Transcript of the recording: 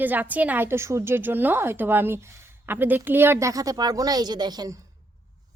যাচ্ছি না, হয়তো সূর্যের জন্য হয়তো বা আমি আপনাদের ক্লিয়ার দেখাতে পারবো না। এই যে দেখেন।